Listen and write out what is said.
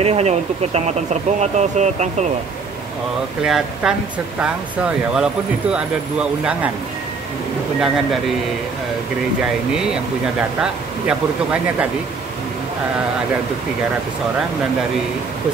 Ini hanya untuk Kecamatan Serpong atau se-Tangsel, Pak? Oh, kelihatan se-Tangsel ya, walaupun itu ada dua undangan. Undangan dari gereja ini yang punya data, ya peruntukannya tadi ada untuk 300 orang, dan dari